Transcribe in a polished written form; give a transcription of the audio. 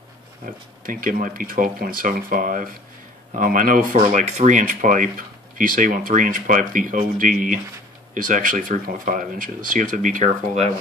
I think it might be 12.75. I know for like 3-inch pipe, if you say you want 3-inch pipe, the OD is actually 3.5 inches. So you have to be careful of that.